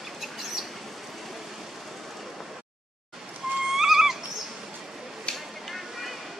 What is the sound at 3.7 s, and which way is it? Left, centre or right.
Music, centre.